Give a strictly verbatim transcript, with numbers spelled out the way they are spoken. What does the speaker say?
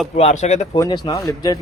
ఇప్పుడు హర్షకైతే ఫోన్ చేసిన, లిఫ్ట్.